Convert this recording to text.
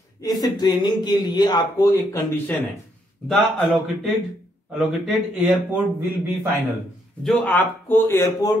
इस ट्रेनिंग के लिए आपको एक कंडीशन है, the allocated airport will be final. जो आपको एयरपोर्ट